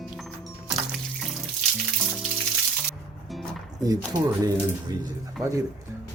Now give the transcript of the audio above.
이 통 안에 있는 물이 이제 다 빠지게 됩니다.